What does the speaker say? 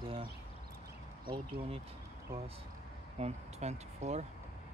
The old unit was on 24.